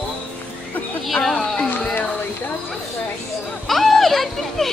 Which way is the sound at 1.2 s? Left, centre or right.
Centre.